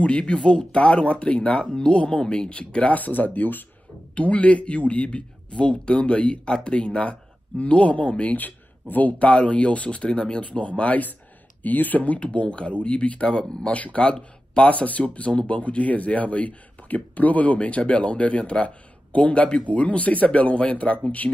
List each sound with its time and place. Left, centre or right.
0.0 s speech: left
4.1 s speech: left
13.7 s speech: left
14.0 s speech: centre